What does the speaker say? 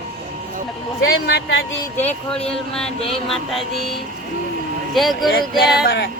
જય માતાજી, જય ખોડિયારમાં, જય માતાજી, જય ગુરુદેવ.